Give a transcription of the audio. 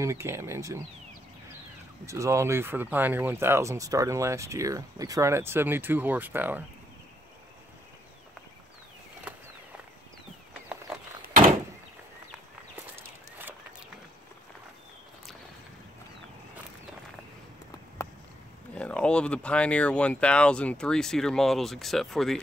Unicam engine, which is all new for the Pioneer 1000 starting last year. Makes right at 72 horsepower. And all of the Pioneer 1000 three-seater models except for the